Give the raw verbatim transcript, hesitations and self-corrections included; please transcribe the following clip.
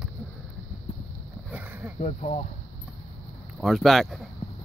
Good, Paul. Arms back.